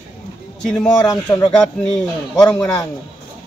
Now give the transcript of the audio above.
Chini mo Ramchandra Ghat ni borom gwnang.